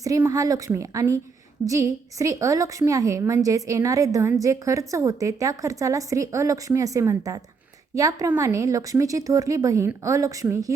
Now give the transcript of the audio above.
श्री महालक्ष्मी आणि जी श्री अलक्ष्मी आहे, म्हणजेच येणारे धन जे खर्च होते त्या खर्चाला श्री अलक्ष्मी असे म्हणतात. याप्रमाणे लक्ष्मीची थोरली बहीण अलक्ष्मी ही.